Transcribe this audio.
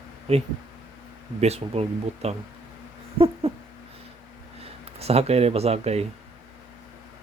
Uy, best mo pa gibutang. Pasakay na pasakay.